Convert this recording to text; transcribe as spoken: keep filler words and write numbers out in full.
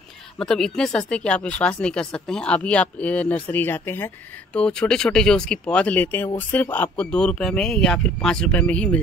मतलब इतने सस्ते कि आप विश्वास नहीं कर सकते हैं। अभी आप नर्सरी जाते हैं तो छोटे छोटे जो उसकी पौध लेते हैं वो सिर्फ आपको दो रुपये में या फिर पाँच रुपये में ही मिल।